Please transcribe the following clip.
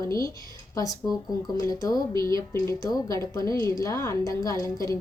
పసుపు కుంకుమలతో బియ్య పిండితో గడపను ఇలా అందంగా.